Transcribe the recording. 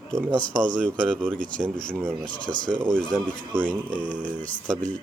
Dominans fazla yukarıya doğru gideceğini düşünmüyorum açıkçası. O yüzden Bitcoin stabil.